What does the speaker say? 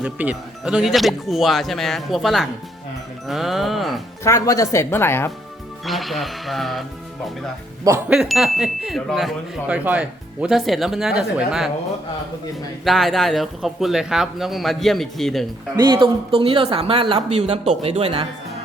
หรือปิด แล้วตรงนี้จะเป็นครัวใช่ไหมฮะครัวฝรั่ง เป็น คาดว่าจะเสร็จเมื่อไหร่ครับ น่าจะบอกไม่ได้ บอกไม่ได้ เดี๋ยวรอลุ้นรอลุ้น ค่อยๆโอ้ถ้าเสร็จแล้วมันน่าจะสวยมาก เดี๋ยวคุณอินมา ได้ได้เดี๋ยวขอบคุณเลยครับต้องมาเยี่ยมอีกทีหนึ่งนี่ตรงนี้เราสามารถรับวิวน้ำตกได้ด้วยนะ